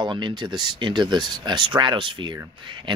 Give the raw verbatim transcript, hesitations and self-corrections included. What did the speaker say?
Into the, into the uh, stratosphere and